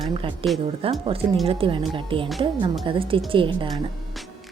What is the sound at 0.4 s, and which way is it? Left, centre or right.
Speech, centre.